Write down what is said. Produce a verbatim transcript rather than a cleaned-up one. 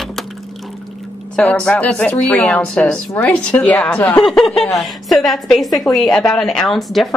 So we're about That's, that's three, three ounces, ounces right to yeah. the top. Yeah. So that's basically about an ounce difference.